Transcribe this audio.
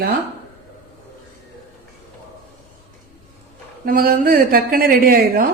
நமக்கு வந்து டக்குன்னு ரெடி ஆயிடும்.